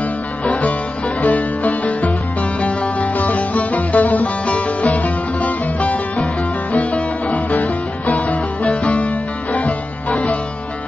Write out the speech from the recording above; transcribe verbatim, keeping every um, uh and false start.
(no speech)